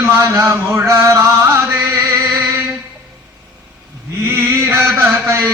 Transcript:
മനമുഴറാതെ ധീരത.